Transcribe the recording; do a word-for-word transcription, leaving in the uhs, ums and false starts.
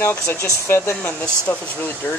Now, because I just fed them and this stuff is really dirty.